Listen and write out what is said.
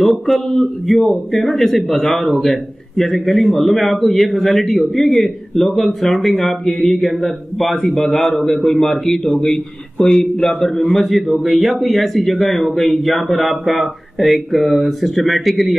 Local जो होते हैं ना, जैसे बाजार हो गए, जैसे गली मोहल्लों में आपको ये फैसिलिटी होती है कि लोकल सराउंडिंग आपके एरिया के अंदर पास ही बाजार हो गए, कोई मार्केट हो गई, कोई बराबर में मस्जिद हो गई, या कोई ऐसी जगहें हो गई जहाँ पर आपका एक सिस्टमेटिकली।